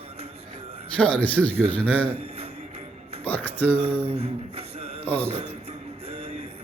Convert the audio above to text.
Çaresiz gözüne baktım, ağladım.